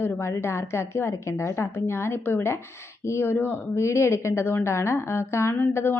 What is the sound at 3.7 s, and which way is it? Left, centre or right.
A woman's voice, left.